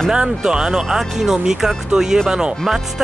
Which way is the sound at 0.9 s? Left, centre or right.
Centre.